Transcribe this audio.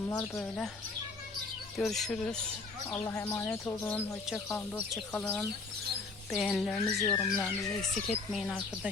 Böyle. Görüşürüz. Allah'a emanet olun. Hoşça kalın, dostça kalın. Beğenilerinizi, yorumlarınızı eksik etmeyin arkadaşlar.